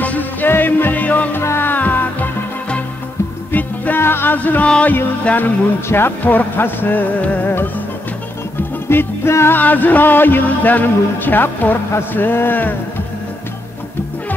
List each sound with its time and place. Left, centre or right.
0.0 s music: left
1.4 s music: left
1.7 s music: left
3.5 s music: left
4.4 s music: left
5.9 s speech: left
8.8 s music: left
9.6 s speech: left